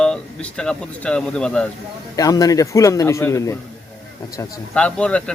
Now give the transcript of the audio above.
20 টাকা 25 টাকার মধ্যে বাজার আসবে। আমদানিটা ফুল আমদানি শুরু হলে। আচ্ছা আচ্ছা। তারপর একটা।